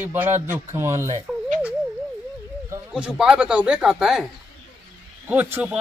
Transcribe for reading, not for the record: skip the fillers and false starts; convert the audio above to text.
बड़ा दुख मान ले। कुछ उपाय बताओ बे, कहता है। कुछ उपाय।